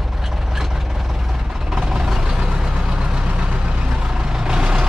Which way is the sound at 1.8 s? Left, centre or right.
Centre.